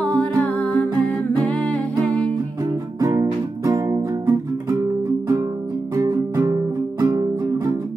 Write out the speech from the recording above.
Vara med mig.